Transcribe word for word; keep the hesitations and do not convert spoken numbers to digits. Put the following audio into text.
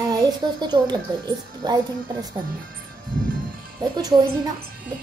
भाई इसको इसको चोट लग गई, इस I think press करना है भाई, कुछ हो ही नहीं ना।